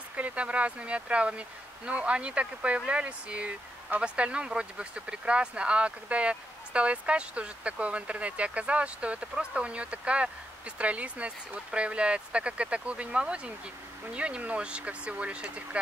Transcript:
Там разными отравами, но они так и появлялись, а в остальном вроде бы все прекрасно. А когда я стала искать, что же такое в интернете, оказалось, что это просто у нее такая пестролистность вот проявляется. Так как это клубень молоденький, у нее немножечко всего лишь этих